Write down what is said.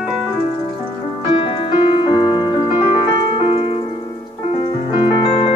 (no speech)